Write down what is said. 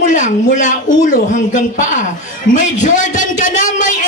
Mo lang mula ulo hanggang paa. May Jordan ka na, may